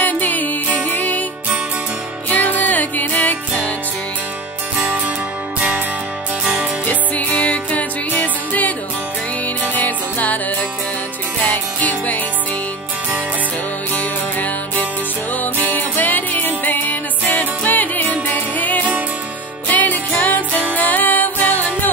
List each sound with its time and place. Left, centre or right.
0.0 s music: left
2.2 s music: left
6.9 s music: left
9.8 s music: left
11.4 s music: left
13.9 s music: left